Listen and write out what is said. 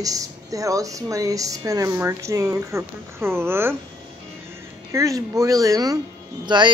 They had all this money spent on marketing Coca-Cola. Here's Boylan.